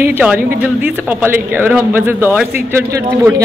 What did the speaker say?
यही चाह रही हूँ कि जल्दी से पापा लेके आए और हम मज़ेदार सी छोटी छोटी सी बोटियाँ।